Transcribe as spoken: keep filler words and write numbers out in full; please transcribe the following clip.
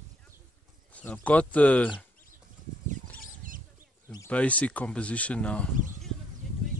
So I've got the, the basic composition now.